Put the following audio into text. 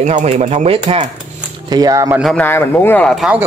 Không thì mình không biết ha. Thì mình hôm nay mình muốn là tháo cái.